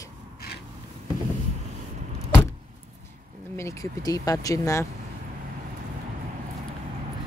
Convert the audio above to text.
And the Mini Cooper D badge in there.